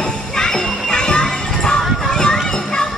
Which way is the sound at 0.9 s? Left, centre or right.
Left.